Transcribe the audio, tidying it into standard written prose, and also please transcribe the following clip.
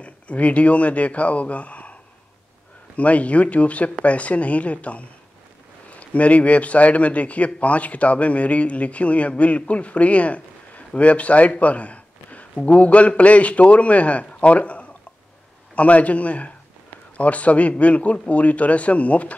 Video में देखा होगा, मैं यूट्यूब से पैसे नहीं लेता हूँ। मेरी वेबसाइट में देखिए 5 किताबें मेरी लिखी हुई हैं, बिल्कुल फ्री हैं, वेबसाइट पर हैं, Google play store में है और अमेजन में है, और सभी बिल्कुल पूरी तरह से मुफ्त।